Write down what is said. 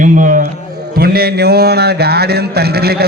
ನಿಮ್ಮ ಪುಣ್ಯ ನೀವು ನನ್ನ ಗಾಡಿ ತಂದಿರ್ಲಿಕ್ಕೆ.